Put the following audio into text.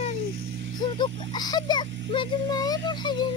صرت حدا ما يروح.